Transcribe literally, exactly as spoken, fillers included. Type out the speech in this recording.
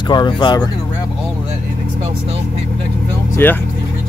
And Carbon fiber. So we're gonna wrap all of that in XPEL Stealth paint protection film. So Yeah. It keeps the